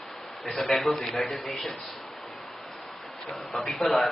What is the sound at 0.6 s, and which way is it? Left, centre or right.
A man's voice, centre.